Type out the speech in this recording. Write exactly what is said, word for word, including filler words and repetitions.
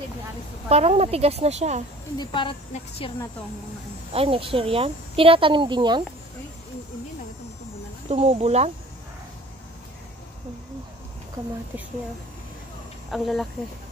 Parang matigas na siya. Hindi, para next year na to. Mga ano. Ay, next year yan. Tinatanim din yan? Eh, hindi lang. Tumutubo na lang. Tumubo lang. Oh, kamatis niya. Ang lalaki.